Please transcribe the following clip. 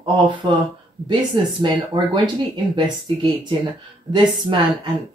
Of businessmen are going to be investigating this man and